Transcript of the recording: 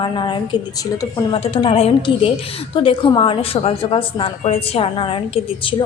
নারায়ণকে দিচ্ছিল। তো পূর্ণিমাতে তো নারায়ণ কি দেয়, তো দেখো মা অনেক সকাল সকাল স্নান করেছে আর নারায়ণকে দিচ্ছিল।